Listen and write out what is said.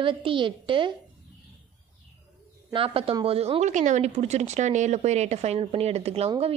78 49. உங்களுக்கு இந்த வண்டி பிடிச்சிருந்துச்சுன்னா நேரில் போய் ரேட்டை ஃபைனல் பண்ணி எடுத்துக்கலாம். உங்கள்.